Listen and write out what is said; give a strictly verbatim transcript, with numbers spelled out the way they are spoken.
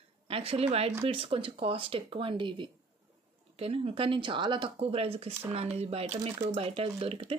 Actually white beads కొంచెం cost ఎక్కువ అండి ఇవి, ఓకేనా. ఇంకా నేను చాలా తక్కువ ప్రైస్కి ఇస్తున్నాను ఇది. బయట మీకు బయట దొరికితే.